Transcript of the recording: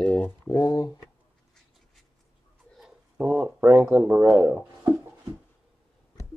Dude, really? I want Franklin Barreto.